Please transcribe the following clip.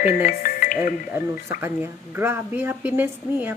Happiness and ano sa kanya. Grabe, happiness niya.